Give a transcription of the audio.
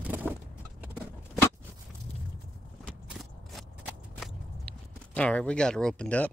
All right, we got her opened up.